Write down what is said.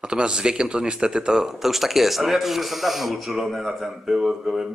Natomiast z wiekiem to niestety to już tak jest. Ale ja to już jestem dawno uczulony na ten pył od gołębi.